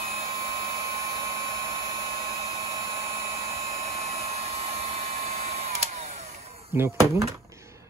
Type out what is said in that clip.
No problem.